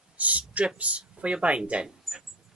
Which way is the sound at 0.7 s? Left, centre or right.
Right.